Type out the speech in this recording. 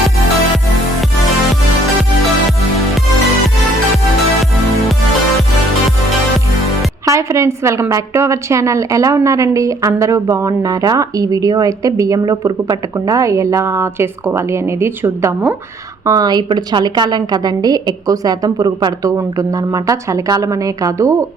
Hi friends, welcome back to our channel. ఎలా ఉన్నారండి? అందరూ బాగున్నారా? ఈ వీడియో అయితే బియ్యంలో పురుగు పట్టకుండా ఎలా చేసుకోవాలి అనేది చూద్దాము. ఇప్పుడు చలికాలం కదండి, ఎక్కువ శాతం పురుగు పడుతూ ఉంటుందన్నమాట. చలికాలం అనే కాదు,